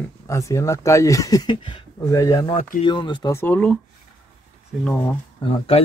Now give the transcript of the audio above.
Así en la calle. O sea, ya no aquí donde está solo, sino en la calle.